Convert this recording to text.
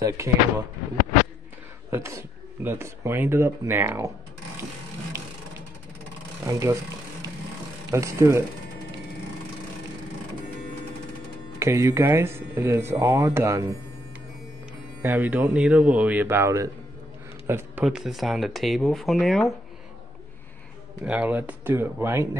The camera. Let's wind it up now. Let's do it. Okay, you guys, it is all done. Now we don't need to worry about it. Let's put this on the table for now. Now let's do it right now.